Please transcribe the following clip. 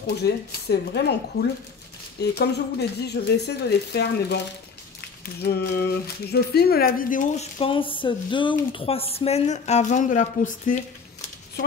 Projet, c'est vraiment cool. Et comme je vous l'ai dit, je vais essayer de les faire, mais bon, je filme la vidéo, je pense, 2 ou 3 semaines avant de la poster sur